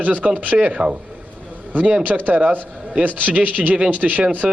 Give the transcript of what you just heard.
Skąd przyjechał. W Niemczech teraz jest 39 tysięcy.